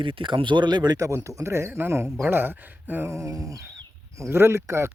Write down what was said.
ರೀತಿ ಕಮ್ಜೋರಲ್ಲೇ ಬೆಳೀತಾ ಬಂತು. ಅಂದರೆ ನಾನು ಬಹಳ ಇದರಲ್ಲಿ.